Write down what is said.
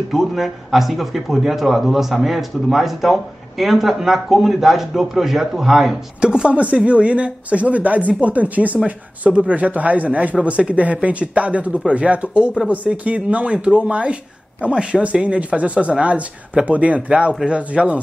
Tudo, né? Assim que eu fiquei por dentro, ó, do lançamento e tudo mais. Então, entra na comunidade do Projeto Raions. Então, conforme você viu aí, né, essas novidades importantíssimas sobre o Projeto Raions Energy, para você que de repente está dentro do projeto ou para você que não entrou mais, é uma chance aí, né, de fazer suas análises para poder entrar. O projeto já lançou.